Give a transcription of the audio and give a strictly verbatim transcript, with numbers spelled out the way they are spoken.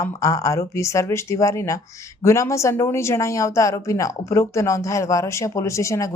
આમ આ આરોપી સર્વેશ તિવારીના ગુનામાં સંડોવણી જણાઈ આવતા આરોપીના ઉપરોક્ત નોંધાયેલ વારસિયા પોલીસ સ્ટેશનના.